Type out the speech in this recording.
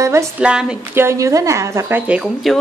Với slime thì chơi như thế nào thật ra chị cũng chưa.